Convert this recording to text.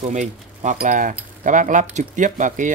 Của mình, hoặc là các bác lắp trực tiếp vào cái.